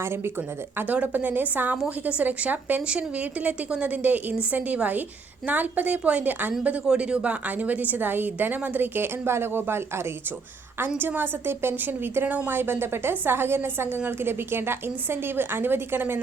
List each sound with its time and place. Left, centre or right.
0.0 s a woman's voice: right
0.9 s a woman's voice: right
10.8 s a woman's voice: right